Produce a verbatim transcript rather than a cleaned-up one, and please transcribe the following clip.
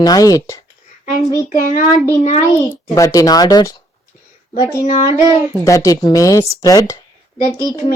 It. And we cannot deny it. But in order But in order that it may spread that it may.